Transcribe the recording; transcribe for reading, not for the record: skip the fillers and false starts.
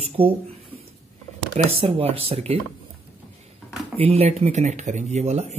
उसको pressure washer के inlet में कनेक्ट करेंगे। ये वाला।